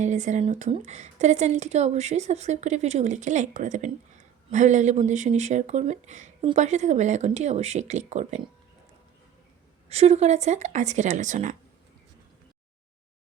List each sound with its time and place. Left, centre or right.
0.0 s speech: right
9.9 s speech: right